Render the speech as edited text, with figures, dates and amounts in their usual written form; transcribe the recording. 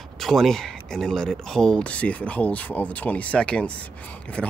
20, and then let it hold, see if it holds for over 20 seconds. If it